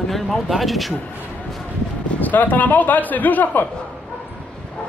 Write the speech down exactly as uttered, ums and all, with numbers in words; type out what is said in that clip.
Na maldade, tio. Os caras tá na maldade, você viu, Jacob?